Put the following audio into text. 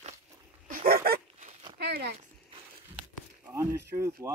Paradise. Honest truth,